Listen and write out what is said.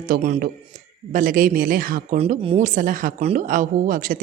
ತಗೊಂಡು ಬಲಗೈ ಮೇಲೆ ಹಾಕ್ಕೊಂಡು 3 ಸಲ ಹಾಕ್ಕೊಂಡು ಆ ಹೂವು ಅಕ್ಷತೆ.